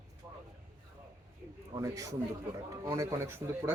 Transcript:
অনেক সুন্দর প্রোডাক্ট, অনেক অনেক সুন্দর প্রোডাক্ট।